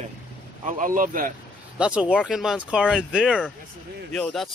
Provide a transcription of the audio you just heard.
I love that. That's a working man's car right there. Yes, it is. Yo, that's.